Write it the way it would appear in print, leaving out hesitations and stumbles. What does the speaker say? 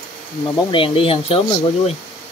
Mà bóng đèn đi hàng sớm rồi cô chú ơi.